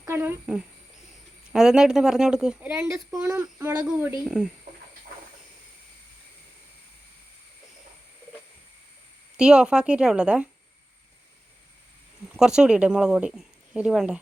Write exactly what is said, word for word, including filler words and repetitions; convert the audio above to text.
ക്കണം. അതെന്നാ ഇടുന്ന് പറഞ്ഞു കൊടുക്ക്. രണ്ട് സ്പൂണും മുളക് പൊടി. തീ ഓഫാക്കിയിട്ടാണ് ഉള്ളതാ. കുറച്ചുകൂടി ഇട് മുളക് പൊടി, എരി വേണ്ടേ?